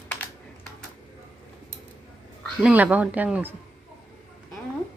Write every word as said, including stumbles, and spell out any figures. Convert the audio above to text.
नों लाबा हरदो आं नोंसै।